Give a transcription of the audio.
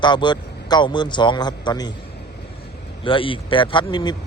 ตาเบิร์ด92,000นะครับ ตอนนี้ เหลืออีก8,000นิดๆ